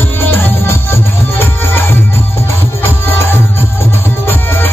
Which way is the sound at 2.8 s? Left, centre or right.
Left.